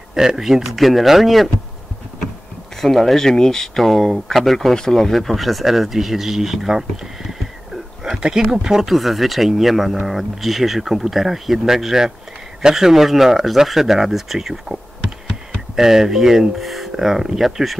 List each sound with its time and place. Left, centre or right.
0.1 s speech: centre
2.8 s speech: centre
7.2 s a sound: centre
8.2 s speech: centre